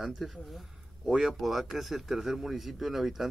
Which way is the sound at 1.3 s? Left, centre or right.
Centre.